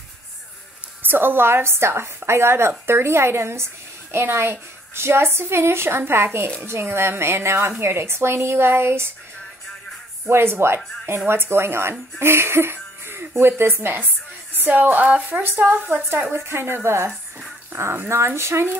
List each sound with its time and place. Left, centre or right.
1.0 s a woman's voice: right
10.2 s a woman's voice: right
16.3 s a woman's voice: right